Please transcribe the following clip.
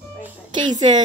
Casey.